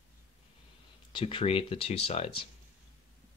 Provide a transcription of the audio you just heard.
to create the two sides.